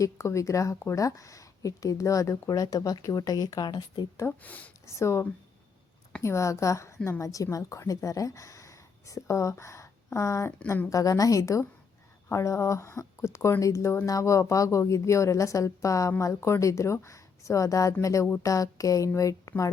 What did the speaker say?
ಚಿಕ್ಕ ವಿಗ್ರಹ ಕೂಡ ಇಟ್ಟಿದ್ಲು. ಅದು ಕೂಡ ತುಂಬ ಕ್ಯೂಟಾಗಿ ಕಾಣಿಸ್ತಿತ್ತು. ಸೊ ಇವಾಗ ನಮ್ಮ ಅಜ್ಜಿ ಮಲ್ಕೊಂಡಿದ್ದಾರೆ. ಸೊ ನಮ್ಮ ಗಗನ ಇದು, ಅವಳು ಕುತ್ಕೊಂಡಿದ್ಲು. ನಾವು ಅವಾಗ ಹೋಗಿದ್ವಿ, ಅವರೆಲ್ಲ ಸ್ವಲ್ಪ ಮಲ್ಕೊಂಡಿದ್ರು. ಸೊ ಅದಾದಮೇಲೆ ಊಟಕ್ಕೆ ಇನ್ವೈಟ್.